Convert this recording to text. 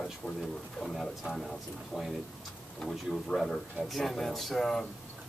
Where they were coming out of timeouts and playing it, or would you have rather had something else? Again, that's.